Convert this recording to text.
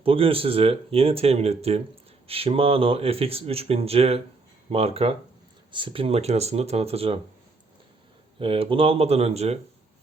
Bugün size yeni temin ettiğim Shimano FX 3000C marka spin makinesini tanıtacağım. Bunu almadan önce